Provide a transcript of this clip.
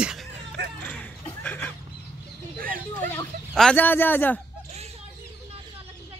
आजा आजा आजा।